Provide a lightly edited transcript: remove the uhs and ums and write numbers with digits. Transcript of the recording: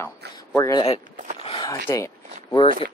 We're gonna, dang it. We're